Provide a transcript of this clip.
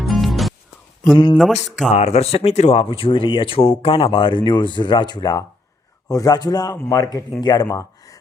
નમસ્કાર દર્શક મિત્રો, આપ જોઈ રહ્યા છો કાનાબાર ન્યૂઝ રાજુલા. રાજુલા માર્કેટિંગ યાર્ડમાં.